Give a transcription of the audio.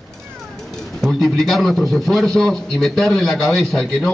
Multiplicar nuestros esfuerzos y meterle la cabeza al que no